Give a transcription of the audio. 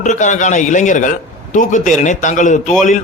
நூற்றுக்கணக்கான இளைஞர்கள் தூக்குத்தேரினை தங்களது தோளில்